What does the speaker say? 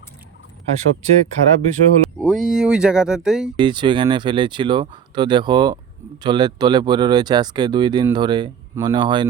আর সবচেয়ে খারাপ বিষয় হলো ওই জায়গাটাতেই বীজ ওইখানে ফেলেছিল। তো দেখো জলের তলে পড়ে রয়েছে আজকে 2 দিন ধরে মনে হয়।